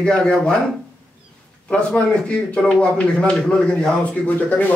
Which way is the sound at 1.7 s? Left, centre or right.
Centre.